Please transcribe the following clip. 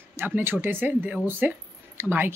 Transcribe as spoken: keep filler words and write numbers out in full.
अपने छोटे से उससे भाई।